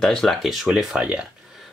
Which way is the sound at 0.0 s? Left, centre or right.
Centre.